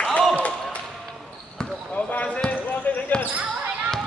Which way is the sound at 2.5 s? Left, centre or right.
Left.